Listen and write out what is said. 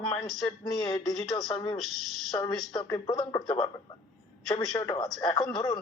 Mindset নিয়ে digital service তো আপনি প্রদান করতে পারবেন না, সে বিষয়টাও আছে। এখন ধরুন।